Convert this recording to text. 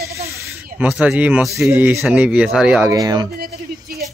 मौसा जी, मौसी जी, सन्नी भी है, सारे आ गए हैं हम।